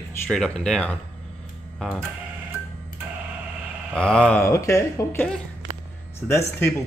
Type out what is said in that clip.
Straight up and down. Okay. So that's table